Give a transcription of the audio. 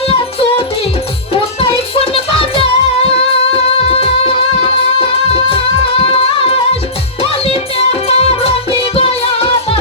তুমি কোথায় কোন বাদেশ, বলিতে পারো কি গো?